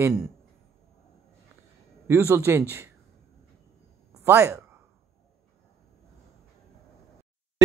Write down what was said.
In. Usual change. Fire.